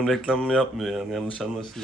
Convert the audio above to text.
Reklamımı yapmıyor yani, yanlış anlaşılmasın.